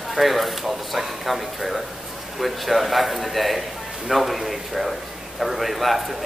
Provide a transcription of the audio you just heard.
Trailer called the Second Coming trailer, which back in the day, nobody made trailers. Everybody laughed at me.